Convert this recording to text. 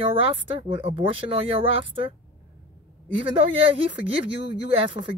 Your roster, with abortion on your roster. Even though, yeah, he forgive you, you ask for forgiveness.